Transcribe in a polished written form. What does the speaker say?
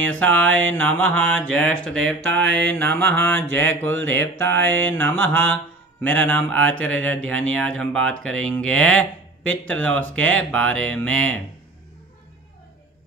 गणेशाय नमः, ज्येष्ठ देवताय नमः, जय कुल देवताय नमः। मेरा नाम आचार्य ध्यानी। आज हम बात करेंगे पितृदोष के बारे में।